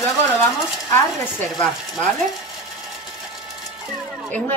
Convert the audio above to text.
Luego lo vamos a reservar, ¿vale? Es una